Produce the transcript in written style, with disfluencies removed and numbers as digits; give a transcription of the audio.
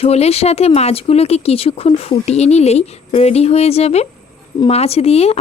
ঝোলের সাথে মাছগুলোকে কিছুক্ষণ ফুটিয়ে নিলেই রেডি হয়ে যাবে মাছ দিয়ে।